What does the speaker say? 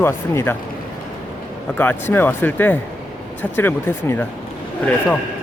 왔습니다. 아까 아침에 왔을 때 찾지를 못했습니다. 그래서.